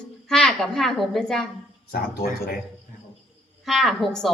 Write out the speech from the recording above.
5 กับ 56 ด้วยจ้า สามตัวตัวไหน 562